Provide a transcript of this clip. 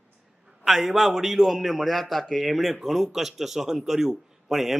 આ એવા વડીલો અમને મળ્યા હતા કે એમણે ઘણું કષ્ટ સહન કર્યું, પણ.